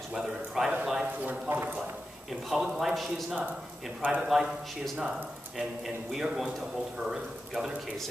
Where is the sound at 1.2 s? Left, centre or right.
Right.